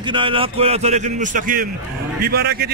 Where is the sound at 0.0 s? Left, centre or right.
Centre.